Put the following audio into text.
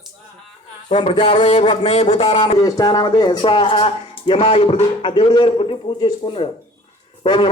ఓం ప్రజాపతయే అగ్నయే భూతానామ జ్యేష్ఠానామదే స్వాహ. యమాయ ప్రతి ఆ దేవుడి దగ్గర పుట్టి పూజ చేసుకున్నాడు. ఓం.